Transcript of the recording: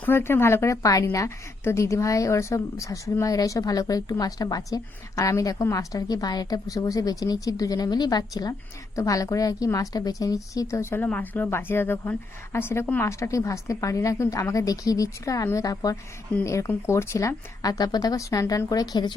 খুব একটা ভালো করে পারি না। তো দিদিভাই ওরা সব শাশুড়ি মা এরাই সব ভালো করে একটু মাছটা বাছে। আর আমি দেখো মাছটা আর কি বাইরেটা বসে বসে বেছে নিচ্ছি, দুজনে মিলেই বাছছিলাম। তো ভালো করে আর কি মাছটা বেছে নিচ্ছি। তো চলো মাছগুলো বাঁচে ততক্ষণ। আর সেরকম মাছটা ঠিক ভাজতে পারি না, কিন্তু আমাকে দেখিয়ে দিচ্ছিলো আর আমিও তারপর এরকম করছিলাম। আর তারপর দেখো স্নান টান করে খেতে।